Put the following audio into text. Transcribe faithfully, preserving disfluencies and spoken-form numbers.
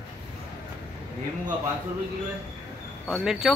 नींबू का पाँच सौ रुपये किलो है। और मिर्चों।